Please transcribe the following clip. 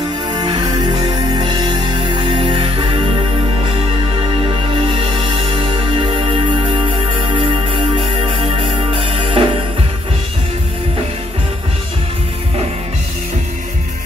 (no speech)